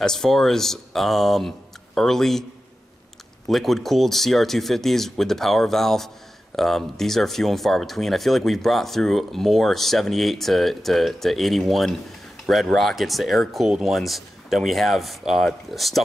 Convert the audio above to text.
As far as early liquid-cooled CR250s with the PowerValve, these are few and far between. I feel like we've brought through more 78 to 81 Red Rockets, the air-cooled ones, than we have stuff.